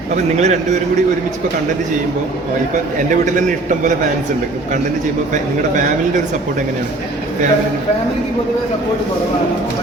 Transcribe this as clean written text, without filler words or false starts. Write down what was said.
അപ്പം നിങ്ങൾ രണ്ടുപേരും കൂടി ഒരുമിച്ച് ഇപ്പോൾ കണ്ടന്റ് ചെയ്യുമ്പോൾ, ഇപ്പം എന്റെ വീട്ടിൽ തന്നെ ഇഷ്ടം പോലെ ഫാൻസ് ഉണ്ട്. കണ്ടന്റ് ചെയ്യുമ്പോൾ നിങ്ങളുടെ ഫാമിലിന്റെ ഒരു സപ്പോർട്ട് എങ്ങനെയാണ്? ഫാമിലി ഫാമിലിക്ക് പൊതുവെ സപ്പോർട്ട് കുറവാണ്.